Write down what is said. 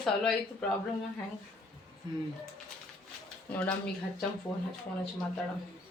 Solve ಆಯಿತು problem ಹೆಂಗೆ? ನೋಡಮ್ ಈಗ ಹಚ್ಚಮ್ ಫೋನ್ ಹಚ್ಚಿ ಮಾತಾಡಮ್.